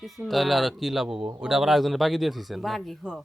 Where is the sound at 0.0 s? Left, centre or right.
Centre.